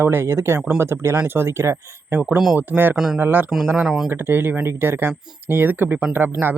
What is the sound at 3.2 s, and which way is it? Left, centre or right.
Speech, right.